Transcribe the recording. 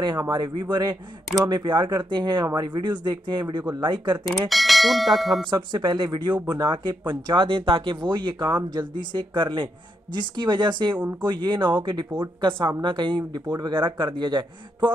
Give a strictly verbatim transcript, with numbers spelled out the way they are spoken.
हैं, हमारे व्यूअर हैं जो हमें प्यार करते हैं, हमारी वीडियोस देखते हैं, वीडियो को लाइक करते हैं, उन तक हम सबसे पहले वीडियो बना के पहुंचा दें ताकि वो ये काम जल्दी से कर लें, जिसकी वजह से उनको ये ना हो कि डिपोर्ट का सामना कहीं डिपोर्ट वगैरह कर दिया जाए। तो।